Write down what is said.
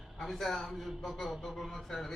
Ami sa doktor mak sira ne'ebé.